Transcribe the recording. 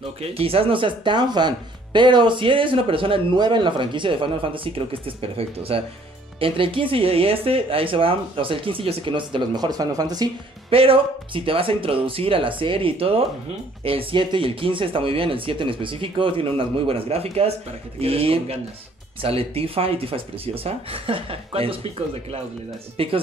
Quizás no seas tan fan, pero si eres una persona nueva en la franquicia de Final Fantasy, creo que este es perfecto. O sea, entre el 15 y este, ahí se van. O sea, el 15 yo sé que no es de los mejores Final Fantasy, pero si te vas a introducir a la serie y todo, el 7 y el 15 está muy bien. El 7 en específico tiene unas muy buenas gráficas. Para que te quedes con ganas. Sale Tifa y Tifa es preciosa. ¿Cuántos picos de Cloud le das? Picos.